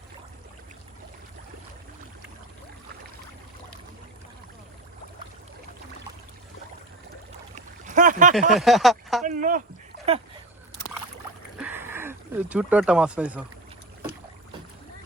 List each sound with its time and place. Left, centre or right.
7.5 s boat: right
8.4 s speech: centre
9.2 s speech: right
11.5 s a sound: centre